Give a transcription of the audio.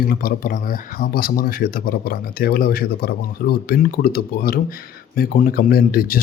பரப்புகிறாங்க, ஆபாசமான விஷயத்தை பரப்புகிறாங்க, தேவையில்லாத விஷயத்தை பரப்புறாங்கன்னு சொல்லி ஒரு பெண் கொடுத்த புகாரும் மேற்கொண்டு கம்ப்ளைண்ட்.